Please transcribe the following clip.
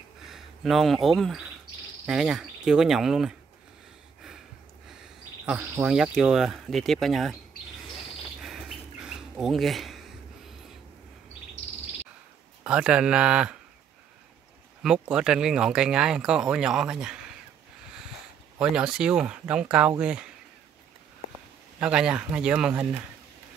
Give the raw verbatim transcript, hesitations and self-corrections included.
Non ốm này cả nhà, chưa có nhộng luôn nè. Thôi Quang dắt vô đi tiếp cả nhà ơi. Uổng ghê. Ở trên uh, mút ở trên cái ngọn cây ngái có ổ nhỏ cả nhà. Ổ nhỏ xíu, đóng cao ghê. Đó cả nhà, ngay giữa màn hình.